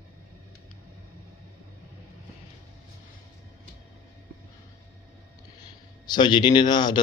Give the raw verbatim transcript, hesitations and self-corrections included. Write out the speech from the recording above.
So jadi ini adalah.